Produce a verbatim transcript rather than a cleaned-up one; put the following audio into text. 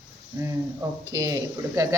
Okay, ఇప్పుడు గగ.